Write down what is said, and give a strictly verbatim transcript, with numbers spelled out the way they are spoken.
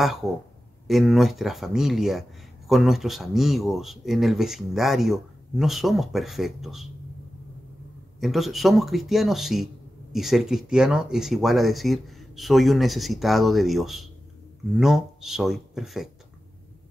En nuestra familia, con nuestros amigos, en el vecindario, no somos perfectos. Entonces, ¿somos cristianos? Sí. Y ser cristiano es igual a decir, soy un necesitado de Dios. No soy perfecto.